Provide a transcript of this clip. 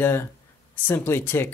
Simply tick